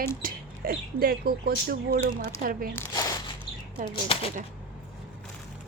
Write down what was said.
দেখো কত বড় মাথার ব্যান্ড, তারপর সেটা।